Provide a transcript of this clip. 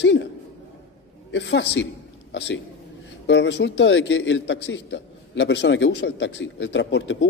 Es fácil así. Pero resulta de que el taxista, la persona que usa el taxi, el transporte público,